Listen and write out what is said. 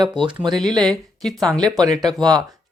पोस्टमध्ये लिहिले की चांगले पर्यटक व्हा.